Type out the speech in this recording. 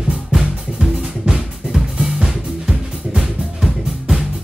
(no speech)